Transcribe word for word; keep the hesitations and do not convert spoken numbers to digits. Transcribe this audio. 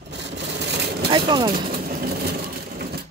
Ahí póngala.